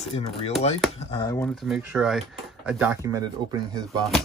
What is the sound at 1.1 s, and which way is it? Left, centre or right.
Speech, centre.